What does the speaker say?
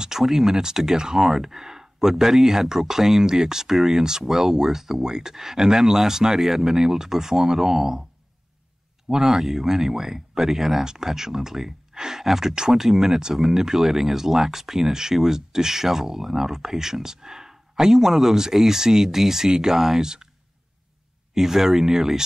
20 minutes to get hard, but Betty had proclaimed the experience well worth the wait, and then last night he hadn't been able to perform at all. "What are you, anyway?" Betty had asked petulantly. After 20 minutes of manipulating his lax penis, she was disheveled and out of patience. "Are you one of those AC/DC guys?" He very nearly